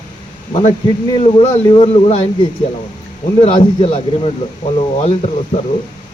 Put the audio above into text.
మన కిడ్నీలు కూడా లివర్లు కూడా ఆయనకే ఇచ్చేయాలి. మనం ముందే రాసి ఇచ్చేయాలి అగ్రిమెంట్లో. వాళ్ళు వాలంటీర్లు వస్తారు.